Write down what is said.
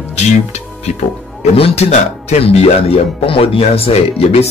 Duped people. Ɛno nti na tɛm biara no yɛbɔ mmɔden sɛ yɛbɛ.